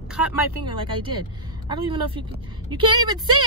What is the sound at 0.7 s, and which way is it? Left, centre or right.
A woman's voice, centre.